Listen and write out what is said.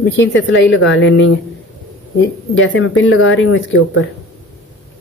Machine से सिलाई लगा लेनी है, जैसे मैं पिन लगा रही हूँ इसके ऊपर।